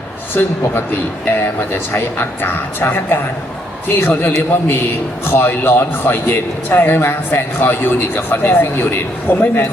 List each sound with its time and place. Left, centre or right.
0.3 s a man's voice: left